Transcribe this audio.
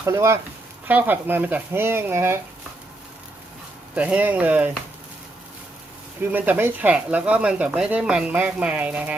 เขาเรียกว่าข้าวผัดออกมามันจะแห้งนะฮะ จะแห้งเลย คือมันจะไม่แฉะแล้วก็มันจะไม่ได้มันมากมายนะฮะ